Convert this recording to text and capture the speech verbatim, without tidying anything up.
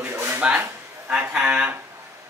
វីដេអូនេះបានអាចថា។